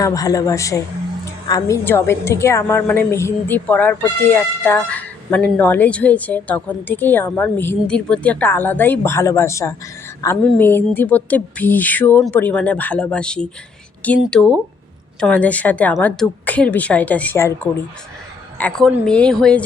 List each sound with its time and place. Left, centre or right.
0.0 s a woman's voice: centre
18.5 s a woman's voice: centre